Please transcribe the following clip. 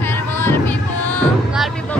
Kind of a lot of people. A lot of people.